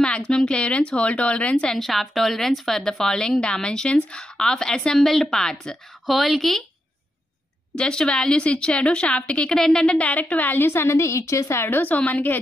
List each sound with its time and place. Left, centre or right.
0.0 s a woman's voice: centre
1.7 s a woman's voice: centre
6.0 s a woman's voice: centre
7.7 s speech: centre; by 10.7 s left
10.7 s a woman's voice: left
11.7 s a woman's voice: left